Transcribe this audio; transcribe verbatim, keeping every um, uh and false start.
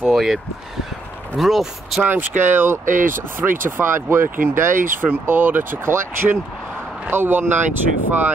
For you. Rough timescale is three to five working days from order to collection. oh one nine two five.